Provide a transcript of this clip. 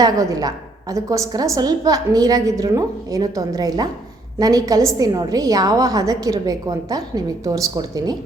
ಆಗೋದಿಲ್ಲ. ಅದಕ್ಕೋಸ್ಕರ ಸ್ವಲ್ಪ ನೀರಾಗಿದ್ರೂ ಏನೂ ತೊಂದರೆ ಇಲ್ಲ. ನಾನೀಗ ಕಲಿಸ್ತೀನಿ ನೋಡಿರಿ, ಯಾವ ಹದಕ್ಕಿರಬೇಕು ಅಂತ ನಿಮಗೆ ತೋರಿಸ್ಕೊಡ್ತೀನಿ.